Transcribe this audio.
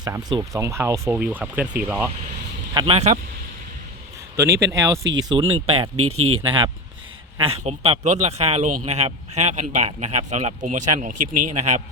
3 สูบ 2 เพลา4 wheel ขับเคลื่อน 4 ล้อ ถัดมาครับ ตัวนี้เป็น L4018 DT นะครับ อ่ะผมปรับลดราคาลงนะครับ 5,000 บาทนะครับสำหรับโปรโมชั่นของคลิปนี้นะครับ